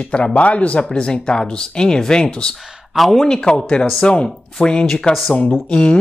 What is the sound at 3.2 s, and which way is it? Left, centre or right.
Speech, centre.